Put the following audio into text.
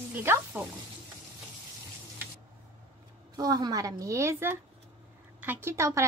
Desligar o fogo. Vou arrumar a mesa. Aqui tá o